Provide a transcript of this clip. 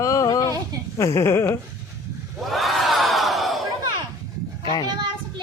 हो. काय नाही.